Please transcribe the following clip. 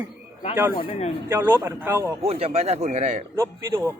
เจ้า ล้างหมดได้ไง เจ้าลบอันเก่าออก พูดจำไปได้พูดก็ได้ ลบวิดีโอ